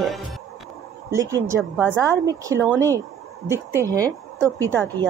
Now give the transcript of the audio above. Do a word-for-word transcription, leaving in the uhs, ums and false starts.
है, लेकिन जब बाजार में खिलौने दिखते हैं तो पिता की।